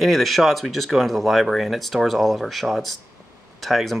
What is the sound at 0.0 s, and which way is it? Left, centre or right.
Speech, centre.